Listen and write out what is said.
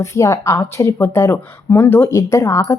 చూసి ఆశ్చర్యపోతారు. ముందు ఇద్దరు.